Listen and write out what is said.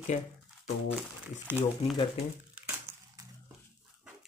ठीक है, तो इसकी ओपनिंग करते हैं।